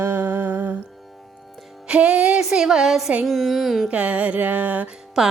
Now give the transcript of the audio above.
హే Sivasankara.